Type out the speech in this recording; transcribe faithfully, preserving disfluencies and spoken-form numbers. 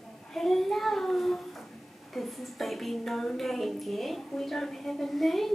Hello. This is baby no name yet. We don't have a name.